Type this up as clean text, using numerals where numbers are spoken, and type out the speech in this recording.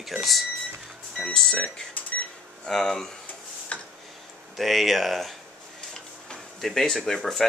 Because I'm sick. They basically are professional.